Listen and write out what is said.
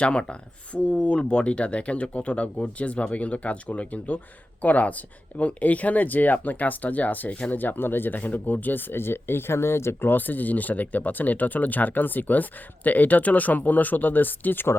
জামাটা ফুল বডিটা দেখেন যে কতটা গর্জিয়াসভাবে কিন্তু কাজগুলো কিন্তু করা আছে। এবং এইখানে যে আপনার কাজটা যে আছে, এখানে যে আপনারা এই যে দেখেন গর্জিয়াস, এই যে এইখানে যে গ্লসি যে জিনিসটা দেখতে পাচ্ছেন, এটা হচ্ছে ঝাড়খান্ড সিকোয়েন্স। তো এটা হচ্ছিল সম্পূর্ণ সুতা দিয়ে স্টিচ করা।